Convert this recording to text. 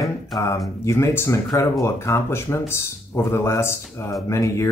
You've made some incredible accomplishments over the last many years.